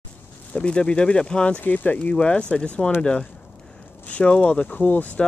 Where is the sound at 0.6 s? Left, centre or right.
Left.